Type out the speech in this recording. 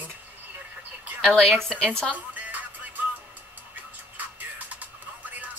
LAX to Incheon.